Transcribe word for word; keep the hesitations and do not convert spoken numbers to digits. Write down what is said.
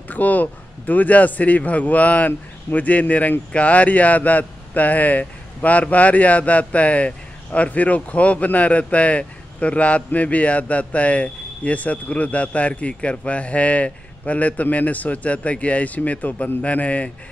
को दूजा श्री भगवान, मुझे निरंकार याद आता है, बार बार याद आता है, और फिर वो खौफ बना रहता है तो रात में भी याद आता है। ये सतगुरु दातार की कृपा है। पहले तो मैंने सोचा था कि ऐसी में तो बंधन है।